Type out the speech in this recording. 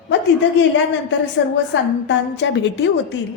मग तिथं गेल्यानंतर सर्व संतांच्या भेटी होतील.